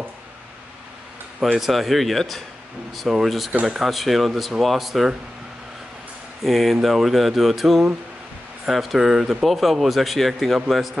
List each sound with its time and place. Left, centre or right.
1.5 s speech: centre
6.4 s speech: centre